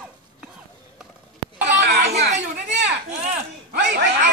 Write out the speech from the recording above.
อยู่นะเนี่ย เฮ้ย